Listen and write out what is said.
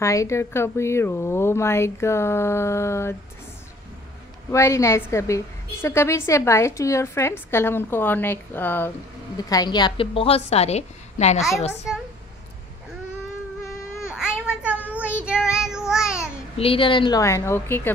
Spider Kabir, oh my God, very nice Kabir. So Kabir, say bye to your friends. कल हम उनको और नए दिखाएंगे आपके बहुत सारे dinosaurs. I want some leader and lion. Leader and lion, okay.